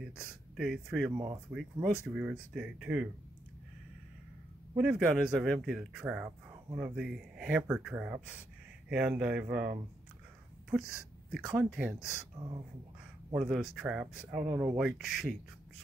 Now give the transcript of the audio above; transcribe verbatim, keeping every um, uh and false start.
It's day three of Moth Week. For most of you, it's day two. What I've done is I've emptied a trap, one of the hamper traps, and I've um, put the contents of one of those traps out on a white sheet.